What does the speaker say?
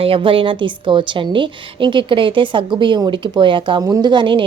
ఎవరైనా తీసుకోవచ్చండి. ఇంక ఇక్కడైతే సగ్గుబియ్యం ఉడికిపోయాక ముందుగానే.